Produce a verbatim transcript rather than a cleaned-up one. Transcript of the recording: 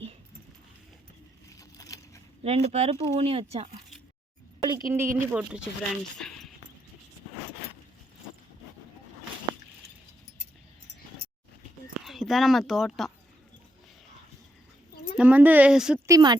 ரெண்டு பருப்பு ஊனி வச்சான். கோழி கிண்டி கிண்டி போட்டுருச்சு ஃப்ரெண்ட்ஸ். இதான் நம்ம தோட்டம். நம்ம வந்து சுற்றி ம.